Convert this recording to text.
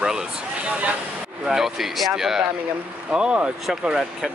Umbrellas. Right. Northeast, Yeah, I'm from Birmingham. Oh, chocolate.